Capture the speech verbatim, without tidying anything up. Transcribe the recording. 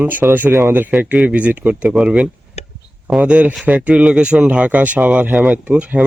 সরাসরি আমাদের factory visit করতে পারবেন। আমাদের ফ্যাক্টরি লোকেশন ঢাকা, সাভার, হেমায়তপুর।